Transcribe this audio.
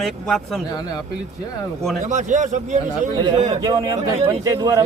એક વાત સમજો. આને આપેલી જ છે આ લોકો. કોને? એમાં છે સભ્યની સહી. એટલે એમનું કહેવાનું એમ થાય, પંચાયત દ્વારા.